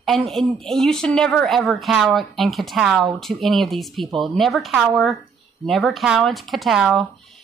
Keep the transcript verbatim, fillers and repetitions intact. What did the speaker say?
And, and you should never, ever cower and kowtow to any of these people. Never cower, never cow and kowtow.